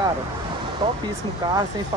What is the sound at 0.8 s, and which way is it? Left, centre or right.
Speech, centre.